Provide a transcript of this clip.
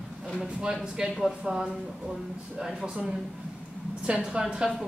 Mit Freunden Skateboard fahren und einfach so einen zentralen Treffpunkt.